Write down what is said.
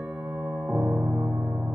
(no speech)